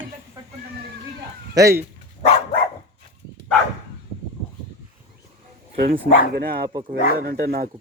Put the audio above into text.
ఏయ్ ఫ్రెండ్స్, నేను కానీ ఆ పక్క వెళ్ళానంటే నాకు.